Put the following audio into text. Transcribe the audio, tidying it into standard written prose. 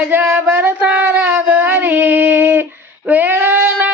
माझ्या भरतारा घरी वेळ.